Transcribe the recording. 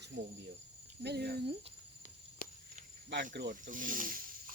ชั่วโมงเดียว ไม่ถึง บ้านกรวดตรงนี้